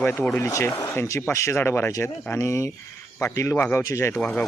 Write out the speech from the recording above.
आहेत वडोलीचे, त्यांची 500 झाडं भरायची आहेत आणि पाटील वाघावचे जे आहेत वाघाव.